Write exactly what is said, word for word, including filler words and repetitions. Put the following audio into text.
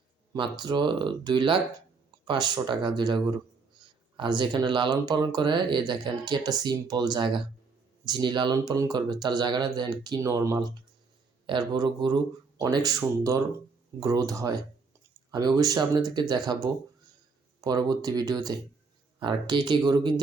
মাত্র দুই লাখ পাঁচশো টাকা দুইটা গরু। আর যেখানে লালন পালন করে, এই দেখেন কি একটা সিম্পল জায়গা, যিনি লালন পালন করবে তার জায়গাটা দেখেন কি নর্মাল। এরপরও গরু অনেক সুন্দর গ্রোথ হয়। আমি অবশ্যই আপনাদেরকে দেখাবো পরবর্তী ভিডিওতে। আর কে কে গরু কিনতে।